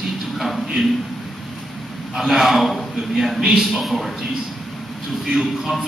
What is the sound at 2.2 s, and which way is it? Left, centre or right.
Speech, centre.